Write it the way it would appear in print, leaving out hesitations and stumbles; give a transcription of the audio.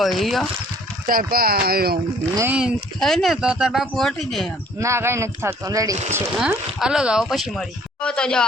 ઈયો. તાર નહીં થાય ને તો તાર બાપુ હટી જાય એમ. ના, કઈ નથી થતું, રેડી છે. હા. હાલો તો હવે પછી મળી. તો જો.